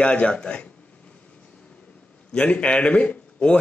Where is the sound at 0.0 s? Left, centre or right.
Left.